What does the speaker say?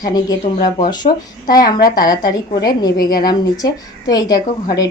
এখানে গিয়ে তোমরা বসো। তাই আমরা তাড়াতাড়ি করে নেমে গেলাম নিচে। তো এই দেখো ঘরে।